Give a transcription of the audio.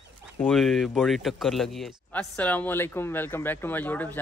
ओए बड़ी टक्कर लगी है। अस्सलाम वालेकुम, welcome back to my YouTube.